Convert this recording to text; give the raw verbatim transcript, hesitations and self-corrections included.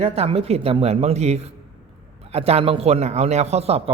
ถ้าจำไม่ผิดนะเหมือนบางที อาจารย์บางคนอ่ะเอาแนวข้อสอบ